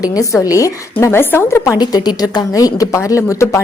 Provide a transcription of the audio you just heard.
அப்படின்னு சொல்லி நம்ம சவுந்தரபாண்டி திட்டிட்டு இருக்காங்க. இங்க பாருல முத்துப்பாண்டி.